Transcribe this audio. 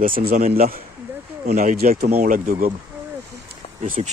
Ça nous amène là. On arrive directement au lac de Gaube. Et ceux qui